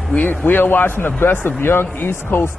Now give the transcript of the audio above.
We are watching the best of young East Coast.